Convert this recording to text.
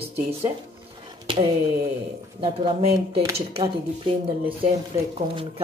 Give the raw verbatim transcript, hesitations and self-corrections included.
Stese. Eh, naturalmente cercate di prenderle sempre con